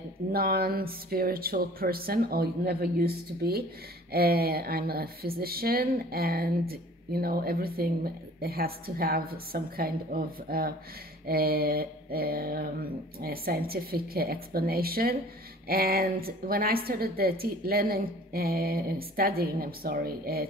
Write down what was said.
Non-spiritual person, or never used to be. I'm a physician, and you know, everything has to have some kind of a scientific explanation. And when I started learning, studying, I'm sorry,